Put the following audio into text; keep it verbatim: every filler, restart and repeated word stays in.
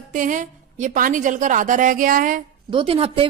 सकते हैं ये पानी जलकर आधा रह गया है। दो तीन हफ्ते।